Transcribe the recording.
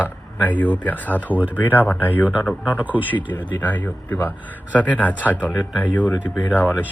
နံရိုးပြန်စားထိုးဒီဘေးနားမှာနံရိုးနောက်တစ်ခုရှိတယ်ဒီနံရိုးဒီမှာစာမျက်နှာချိုက်တော့လေနံရိုးဒီဘေးနားမှာလည်း။